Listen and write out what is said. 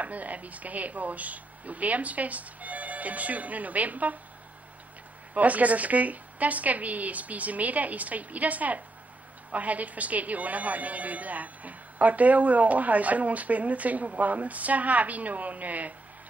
At vi skal have vores jubilæumsfest den 7. november. Hvad skal der ske? Der skal vi spise middag i Strib Idrætshal og have lidt forskellig underholdning i løbet af aftenen. Og derudover har I så nogle spændende ting på programmet? Så har vi nogle.